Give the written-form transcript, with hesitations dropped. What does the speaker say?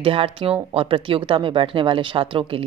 विद्यार्थियों और प्रतियोगिता में बैठने वाले छात्रों के लिए।